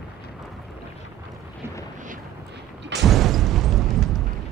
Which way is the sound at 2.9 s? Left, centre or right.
Centre.